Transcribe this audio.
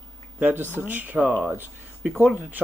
That is the charge. We call it a